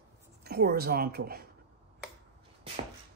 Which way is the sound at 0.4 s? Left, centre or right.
Right.